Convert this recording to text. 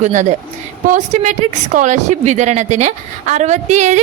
Post matric scholarship വിതരണത്തിന് 67.